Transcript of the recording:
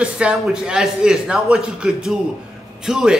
Sandwich as is, not what you could do to it.